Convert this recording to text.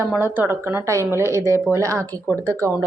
നമ്മൾ തുടക്കണ ടൈമിൽ ഇതേപോലെ ആക്കി കൊടുത്ത് കൗണ്ടർ.